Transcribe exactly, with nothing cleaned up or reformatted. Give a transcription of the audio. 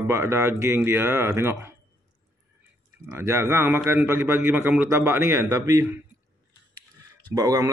Daging dia, tengok. Jarang makan pagi-pagi makan murtabak ni kan, tapi sebab orang